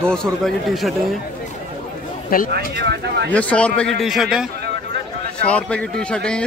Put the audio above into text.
200 रुपये की T shirt है ये 100 रुपये की टी शर्ट है, 100 रुपये की टी शर्ट है।